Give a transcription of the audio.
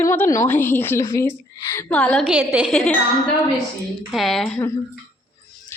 মতো নয় এগুলো, বেশ ভালো খেতে। দামটাও বেশি। হ্যাঁ।